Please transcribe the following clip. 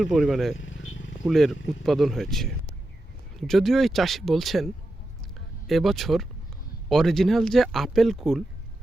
পরিমাণে কুলের উৎপাদন হয়েছে। যদিও এই চাষি বলছেন এবছর অরিজিনাল যে আপেল কুল,